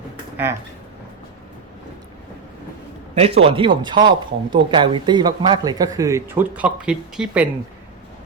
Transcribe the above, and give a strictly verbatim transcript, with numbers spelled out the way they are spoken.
อ่ะ ในส่วนที่ผมชอบของตัว Gravity มาก ๆ เลยก็คือชุด cockpit ที่เป็น